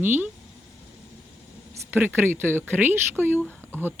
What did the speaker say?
З прикритою кришкою